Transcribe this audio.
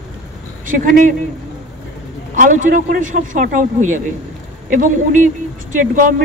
সেখানে আলোচনা করে সব সর্ট আউট হয়ে যাবে এবং উনি স্টেট গভর্নমেন্ট।